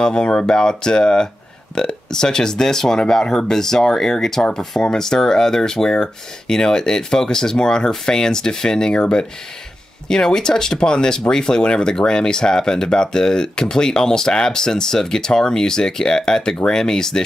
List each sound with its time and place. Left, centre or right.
0.0 s speech: left
10.0 s speech: centre